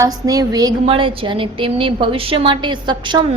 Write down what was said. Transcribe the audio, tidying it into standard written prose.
વિકાસને વેગ મળે છે અને તેમને ભવિષ્ય માટે સક્ષમ.